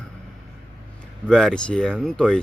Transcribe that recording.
Версія. Ну, то есть.